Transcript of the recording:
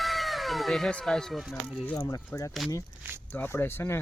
બધા છે sky shot ને આ બધું જો હમણાં પડ્યા તમે. તો આપણે છે ને.